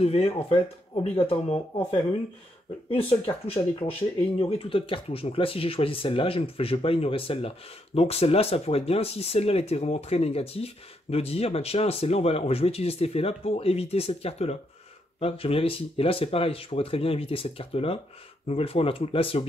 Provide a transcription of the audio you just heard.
Devez en fait obligatoirement en faire une seule cartouche à déclencher et ignorer toute autre cartouche. Donc là, si j'ai choisi celle-là, je ne vais pas ignorer celle-là. Donc celle-là, ça pourrait être bien, si celle-là elle était vraiment très négative, de dire, bah tiens, celle-là, je vais utiliser cet effet-là pour éviter cette carte-là. Je vais venir ici. Et là, c'est pareil, je pourrais très bien éviter cette carte-là. Une nouvelle fois, on a tout. Là, c'est